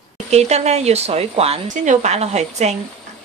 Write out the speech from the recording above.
記得呢要水滾先至好擺落去蒸。